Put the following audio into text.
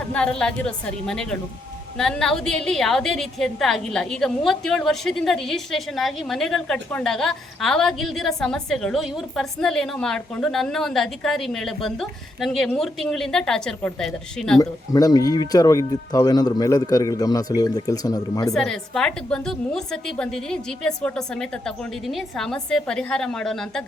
16ರಲ್ಲಿ ಆಗಿರೋ ಸರ್ ಈ ಮನೆಗಳು. ನನ್ನ ಅವಧಿಯಲ್ಲಿ ಯಾವುದೇ ರೀತಿಯಂತ ಆಗಿಲ್ಲ. ಈಗ 37 ವರ್ಷದಿಂದ ರಿಜಿಸ್ಟ್ರೇಷನ್ ಆಗಿ ಮನೆಗಳು ಕಟ್ಕೊಂಡಾಗ ಆವಾಗ ಇಲ್ದಿರೋ ಸಮಸ್ಯೆಗಳು ಇವ್ರು ಪರ್ಸ್ನಲ್ ಏನೋ ಮಾಡಿಕೊಂಡು ನನ್ನ ಒಂದು ಅಧಿಕಾರಿ ಮೇಲೆ ಬಂದು ನನಗೆ 3 ತಿಂಗಳಿಂದ ಟಾರ್ಚರ್ ಕೊಡ್ತಾ ಇದ್ದಾರೆ ಶ್ರೀನಾಥ್ ಅವರು. ಮೇಡಮ್, ಈ ವಿಚಾರವಾಗಿ ತಾವೇನಾದರೂ ಮೇಲಧಿಕಾರಿಗಳ ಗಮನ ಸೆಳೆಯುವಂಥ ಕೆಲಸ ಏನಾದರೂ ಮಾಡಿದ್ರೆ? ಸರ್, ಸ್ಪಾಟ್ಗೆ ಬಂದು ಮೂರು ಸತಿ ಬಂದಿದ್ದೀನಿ. GPS photo ಸಮೇತ ತಗೊಂಡಿದ್ದೀನಿ. ಸಮಸ್ಯೆ ಪರಿಹಾರ ಮಾಡೋಣ ಅಂತ.